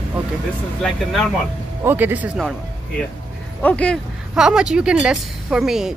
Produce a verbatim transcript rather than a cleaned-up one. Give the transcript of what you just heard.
Okay. This is like a normal. Okay, this is normal. Yeah. Okay, how much you can less for me?